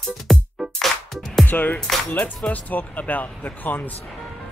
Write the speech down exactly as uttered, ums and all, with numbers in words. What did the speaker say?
So let's first talk about the cons.